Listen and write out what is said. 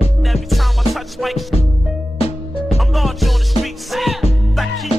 Every time I touch mic, I'm large on the street scene. I keep.